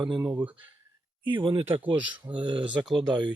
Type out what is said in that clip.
а не нових. І вони також закладають.